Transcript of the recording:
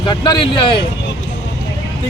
घटना लिहिली आहे. ती.